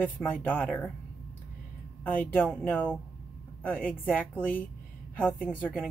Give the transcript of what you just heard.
With my daughter. I don't know exactly how things are going to